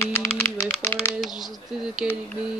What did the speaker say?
My forehead is just suffocating me.